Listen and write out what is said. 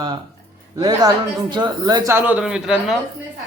लय झालं ना तुमचं, लय चालू होतं ना मित्रांनो.